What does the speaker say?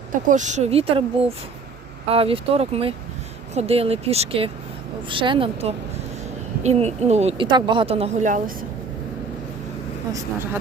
Також вітер був, а вівторок ми ходили пішки в Шеннон, то і, ну, і так багато нагулялися. Ось наш.